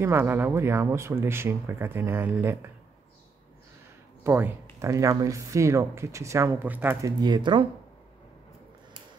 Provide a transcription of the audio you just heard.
La lavoriamo sulle 5 catenelle. Poi tagliamo il filo che ci siamo portati dietro.